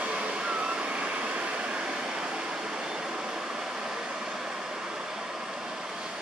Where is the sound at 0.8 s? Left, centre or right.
Right.